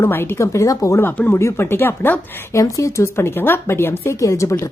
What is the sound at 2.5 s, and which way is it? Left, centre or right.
A woman's voice, left.